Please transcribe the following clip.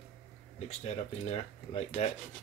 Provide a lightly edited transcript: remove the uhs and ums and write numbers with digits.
Mix that up in there like that.